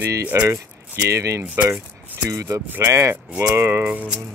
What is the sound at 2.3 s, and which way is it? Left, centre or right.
Speech, right.